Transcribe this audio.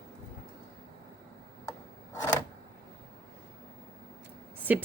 10